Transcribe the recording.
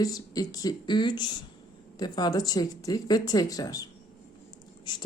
1, 2, 3 defada çektik ve tekrar 3.